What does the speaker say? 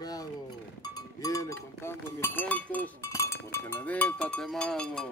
Viene contando mil cuentos porque le den tatemado.